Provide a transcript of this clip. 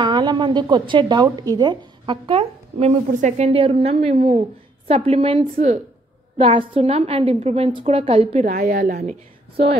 చాలామందికి వచ్చే డౌట్ ఇదే, అక్క మేము ఇప్పుడు సెకండ్ ఇయర్ ఉన్నాం, మేము సప్లిమెంట్స్ రాస్తున్నాం అండ్ ఇంప్రూవ్మెంట్స్ కూడా కలిపి రాయాలని. సో.